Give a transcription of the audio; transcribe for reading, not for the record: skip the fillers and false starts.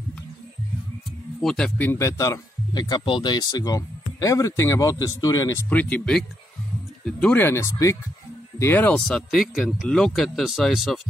Would have been better a couple days ago. Everything about this durian is pretty big. The durian is big, the arils are thick, and look at the size of